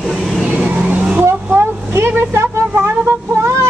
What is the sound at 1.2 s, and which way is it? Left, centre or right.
Vehicle, right.